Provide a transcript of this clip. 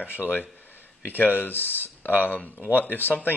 Actually, because if something